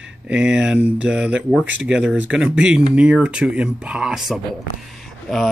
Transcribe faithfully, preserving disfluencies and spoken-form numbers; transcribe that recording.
and uh, that works together is gonna be near to impossible. Uh,